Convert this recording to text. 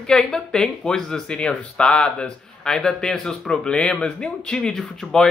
Que ainda tem coisas a serem ajustadas, ainda tem os seus problemas. Nenhum time de futebol